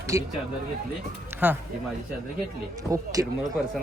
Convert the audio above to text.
तुझी चादर घेतली. ही माझी चादर घेतली. ओके. चिरमुर पर्सन.